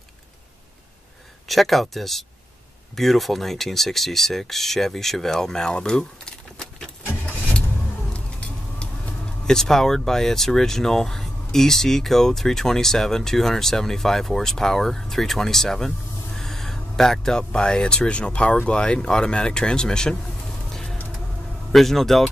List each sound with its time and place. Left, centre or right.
1.5 s speech: centre
7.2 s vehicle: left
9.5 s speech: centre
20.7 s a sound: centre
21.7 s speech: centre